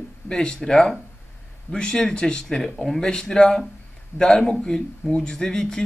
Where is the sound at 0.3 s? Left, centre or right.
Centre.